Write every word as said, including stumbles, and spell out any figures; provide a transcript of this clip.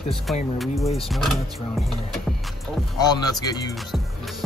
Disclaimer, we waste no nuts around here. All nuts get used.